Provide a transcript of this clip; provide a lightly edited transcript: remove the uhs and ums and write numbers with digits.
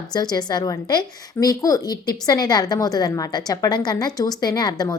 Observe చేశారు అంటే మీకు ఈ టిప్స్ అనేది అర్థమవుతుంది అనమాట. చెప్పడం కన్నా చూస్తేనే అర్థమవుతుంది.